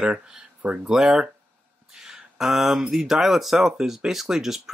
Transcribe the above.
For glare. The dial itself is basically just